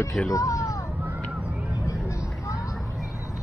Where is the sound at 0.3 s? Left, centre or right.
Left.